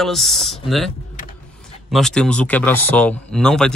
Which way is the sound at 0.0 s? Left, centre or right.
Centre.